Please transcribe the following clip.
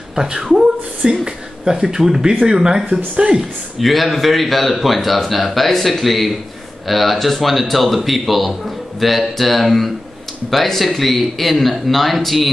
But who would think that it would be the United States? You have a very valid point, Avner. Basically, I just want to tell the people that basically in